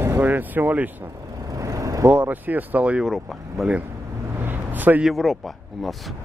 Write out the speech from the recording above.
Очень символично. Была Россия, стала Европа. Блин. Це Европа у нас.